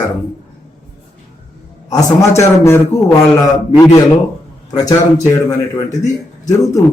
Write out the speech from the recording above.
ఆ సమాచారం మేరకు వాళ్ళ మీడియాలో ప్రచారం చేయడం అనేటువంటిది జరుగుతూ.